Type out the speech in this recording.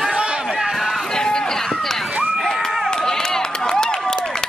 Yeah.